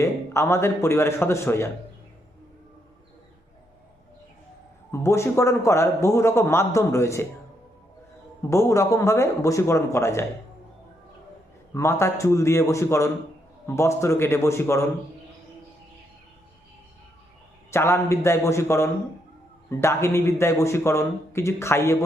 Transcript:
আমাদের পরিবারের সদস্য হয়ে যান। বশীকরণ করার বহু রকম মাধ্যম রয়েছে, বহু রকমভাবে বশীকরণ করা যায়। মাথার চুল দিয়ে বশীকরণ, বস্ত্র কেটে বশীকরণ, চালান বিদ্যায় বশীকরণ, ডাকিনী বিদ্যায় বশীকরণ, কিছু খাইয়ে।